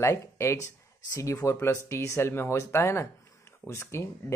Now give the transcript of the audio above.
Like AIDS CD4+ T cell में होता है ना, उसकी।